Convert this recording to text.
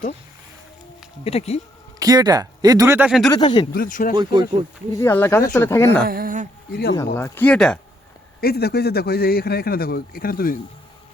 তো এটা কি? কি এটা? এই দূরে আসেন, দূরে আসেন। দূরে সরে। কই কই কই? এই যে আল্লাহ, গাছের তলে থাকেন না। হ্যাঁ। ইরে আল্লাহ, কি এটা? এই যে দেখো, এই যে দেখো, এই যে এখানে, এখানে দেখো, এখানে তুমি।